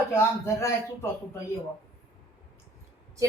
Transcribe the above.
આમ જરાય છૂટો છૂટો એવો.